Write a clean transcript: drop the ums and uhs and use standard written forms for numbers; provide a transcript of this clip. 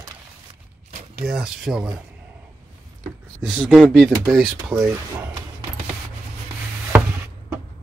Gas filler. This is going to be the base plate.